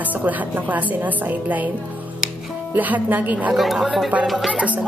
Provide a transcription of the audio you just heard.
Lahat ng klase ng sideline. Lahat na ginagawa ko para matustusan.